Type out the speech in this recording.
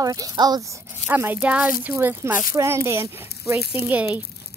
I was at my dad's with my friend and racing a